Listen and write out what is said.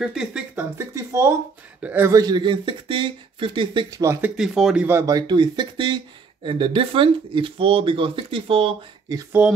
56 times 64, the average is again 60. 56 plus 64 divided by 2 is 60. And the difference is 4 because 64 is 4